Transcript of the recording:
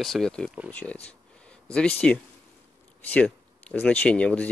Я советую, получается, завести все значения вот здесь.